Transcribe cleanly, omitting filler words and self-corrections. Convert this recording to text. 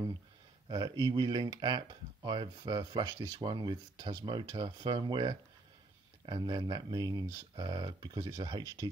eWeLink app. I've flashed this one with Tasmota firmware, and then that means because it's a